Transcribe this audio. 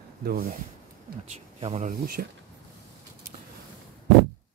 Dove accendiamo la luce.